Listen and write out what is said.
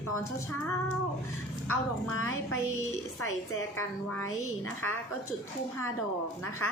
ตอนเช้าๆ เอาดอกไม้ไปใส่แจกันไว้นะคะ ก็จุดธูป5ดอกนะคะ